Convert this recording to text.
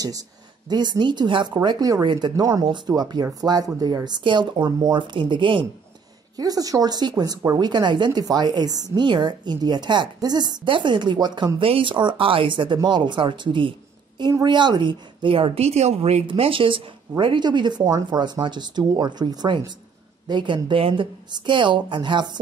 These need to have correctly oriented normals to appear flat when they are scaled or morphed in the game. Here's a short sequence where we can identify a smear in the attack. This is definitely what conveys our eyes that the models are 2D. In reality, they are detailed rigged meshes ready to be deformed for as much as 2 or 3 frames. They can bend, scale, and have